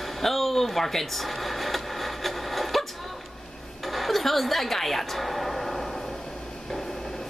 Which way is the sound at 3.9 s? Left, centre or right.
Centre.